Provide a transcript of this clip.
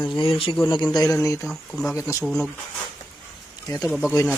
Ngayon siguro naging dahilan nito kung bakit nasunog. Kaya ito, babaguhin natin.